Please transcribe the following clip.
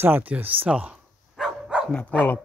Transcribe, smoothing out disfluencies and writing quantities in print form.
Sat je stao na pola.